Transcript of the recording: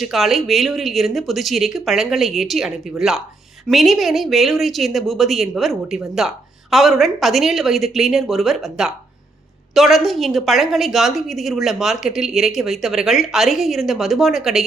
காலை வேலூரில் இருந்து புதுச்சேரிக்கு பழங்களை ஏற்றி அனுப்பியுள்ளார். மினிவேனை வேலூரைச் சேர்ந்த பூபதி என்பவர் ஓட்டி வந்தார். அவருடன் 17 வயது கிளீனர் ஒருவர் வந்தார். தொடர்ந்து இங்கு பழங்களை காந்தி வீதியில் உள்ள மார்க்கெட்டில் இறக்கி வைத்தவர்கள் அருகே இருந்த மதுபான கடையில்.